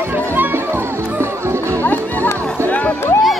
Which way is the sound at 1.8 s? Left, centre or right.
Left.